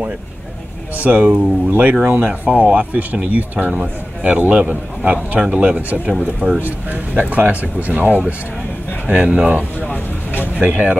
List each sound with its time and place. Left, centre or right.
1.0 s speech: right
10.7 s speech: right